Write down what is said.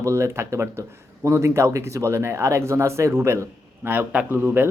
বললে থাকতে পারতো, কোনোদিন কাউকে কিছু বলে নাই। আর একজন আছে রুবেল, নায়ক টাকলু রুবেল।